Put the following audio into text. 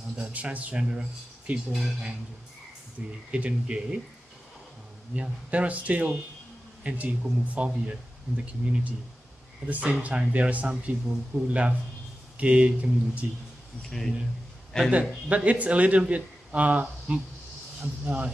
The transgender people and the hidden gay. Yeah, there are still anti-homophobia in the community. At the same time, there are some people who love gay community. Okay. Yeah. But it's a little bit.